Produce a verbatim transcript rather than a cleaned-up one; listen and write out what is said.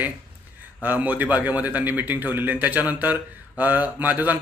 अ, मोदी बागेमध्ये त्यांनी मिटिंग ठेवलेली आहे आणि त्याच्यानंतर अ, महादेव.